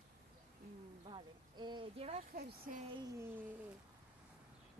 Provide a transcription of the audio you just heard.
Vale. ¿Lleva jersey?